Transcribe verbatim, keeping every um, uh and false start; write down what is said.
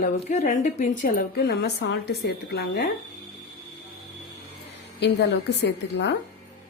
அளவுக்கு ரெண்டு பிஞ்ச் அளவுக்கு நம்ம சால்ட்டு சேர்த்துக்கலாங்க. இந்த அளவுக்கு சேர்த்துக்கலாம்.